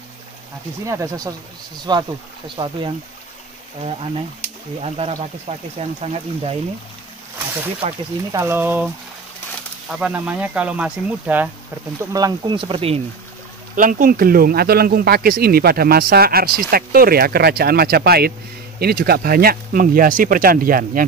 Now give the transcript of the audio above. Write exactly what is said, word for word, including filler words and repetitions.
Nah, di sini ada sesu- sesuatu, sesuatu yang eh, aneh di antara pakis-pakis yang sangat indah ini. Nah, jadi pakis ini kalau apa namanya, kalau masih muda berbentuk melengkung seperti ini. Lengkung gelung atau lengkung pakis ini pada masa arsitektur ya Kerajaan Majapahit ini juga banyak menghiasi percandian yang.